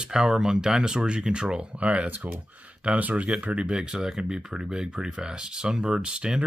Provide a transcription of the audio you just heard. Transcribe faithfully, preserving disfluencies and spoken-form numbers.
Power among dinosaurs you control. All right, that's cool. Dinosaurs get pretty big, so that can be pretty big pretty fast. Sunbird Standard.